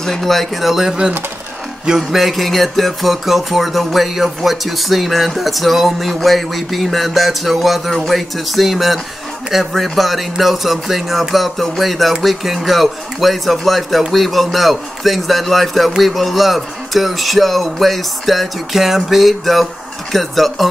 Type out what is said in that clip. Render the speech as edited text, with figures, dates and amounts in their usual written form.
Like it a living. You're making it difficult for the way of what you see, man. That's the only way we be, man. That's no other way to see, man. Everybody knows something about the way that we can go. Ways of life that we will know. Things that life that we will love. To show ways that you can be, though. Because the